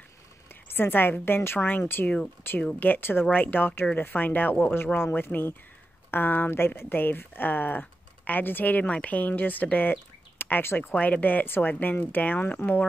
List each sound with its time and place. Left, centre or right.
0.7 s speech: left
3.3 s speech: left
10.4 s speech: left
10.9 s speech: left
12.2 s speech: left